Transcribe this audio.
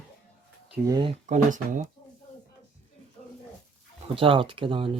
뒤에 꺼내서 보자, 어떻게 나왔는지.